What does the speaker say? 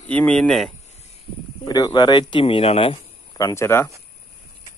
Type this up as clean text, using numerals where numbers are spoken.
ഈ മീനിനെ ഒരു വെറൈറ്റി മീനാണ്, കാണിച്ചുതരാ.